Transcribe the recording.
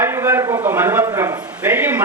యుగాలకు ఒక మన్వంతరము, 1000.